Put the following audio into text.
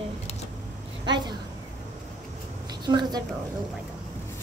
Weiter. Ich mache jetzt einfach so weiter.